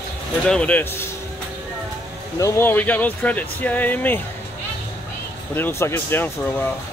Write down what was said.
We're done with this. No more. We got those credits. Yay, me. But it looks like it's down for a while.